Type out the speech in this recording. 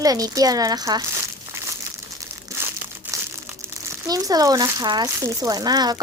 เหลือนิดเดียวแล้วนะคะ นิ่ม slow นะคะ สีสวยมากแล้วก็